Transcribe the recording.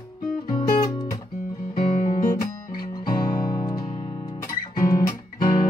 (no speech)